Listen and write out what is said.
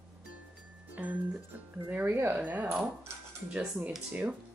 And there we go. Now you just need to